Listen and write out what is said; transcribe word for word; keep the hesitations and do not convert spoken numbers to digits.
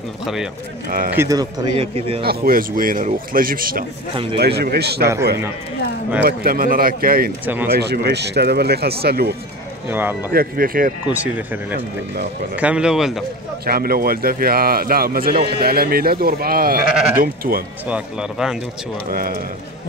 البقريه. آه. كي داير القرية كي داير؟ أخويا زوينة الوقت، الله يجيب الشتاء. الحمد لله. الله يجيب غير الشتاء أخويا. هما الثمن راه كاين، الله يجيب غير الشتاء دابا اللي خاصها الوقت. ايوا الله. ياك بخير؟ كلشي بخير. الحمد لله أخويا. كاملة والده؟ كاملة والده فيها، لا مازال واحد على ميلاد وأربعة عندهم التوام. تبارك الله، أربعة عندهم التوام. آه.